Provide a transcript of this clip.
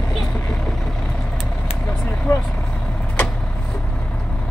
Go see your crush.